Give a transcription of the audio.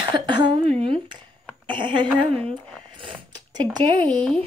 Today.